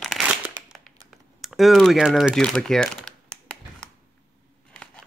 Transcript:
Ooh, we got another duplicate.